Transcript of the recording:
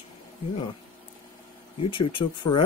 Yeah. You two took forever.